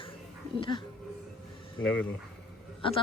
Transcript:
Да. Не видно. А там.